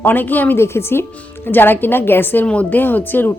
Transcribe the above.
অনেকেই আমি দেখেছি যারা কিনা গ্যাসের মধ্যে হচ্ছে।